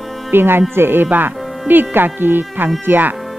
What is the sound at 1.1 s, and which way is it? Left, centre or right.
Speech, right.